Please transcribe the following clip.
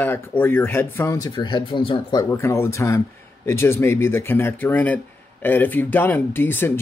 Or your headphones, if your headphones aren't quite working all the time, it just may be the connector in it. And if you've done a decent